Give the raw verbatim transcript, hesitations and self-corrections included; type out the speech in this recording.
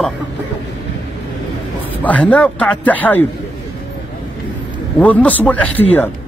هنا وقع التحايل والنصب والاحتيال.